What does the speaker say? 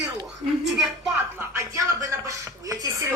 Тебе, падла, одела бы на башку. Я тебе серьезно.